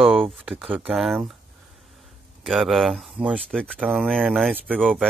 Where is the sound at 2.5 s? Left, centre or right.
Centre.